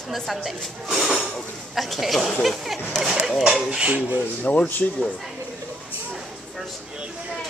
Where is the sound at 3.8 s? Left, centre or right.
Right.